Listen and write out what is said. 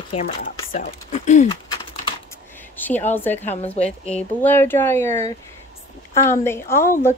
Camera up. So she also comes with a blow dryer. They all look